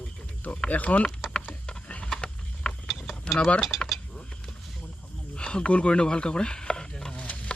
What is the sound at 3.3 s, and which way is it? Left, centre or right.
Speech, left.